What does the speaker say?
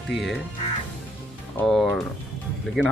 है और लेकिन।